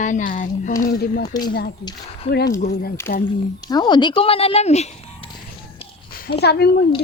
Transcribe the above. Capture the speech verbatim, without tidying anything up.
Kung hindi mo ako inakit, walang gulay kami. Oo, di ko man alam eh. Ay, sabi mo hindi.